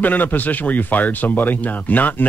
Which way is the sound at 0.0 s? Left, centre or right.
Left.